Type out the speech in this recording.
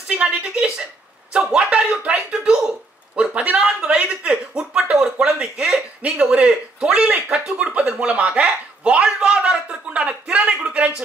And education. So what are you trying to do? ஒரு 14 வயதுக்கு உட்பட்ட ஒரு குழந்தைக்கு நீங்க ஒரு தொழிலை கற்றுக் கொடுப்பதன் மூலமாக வாழ்வாதாரத்திற்குண்டான திறனை கொடுக்கிறேன்னு.